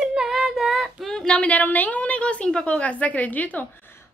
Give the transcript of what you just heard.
Nada. Não me deram nenhum negocinho pra colocar, vocês acreditam?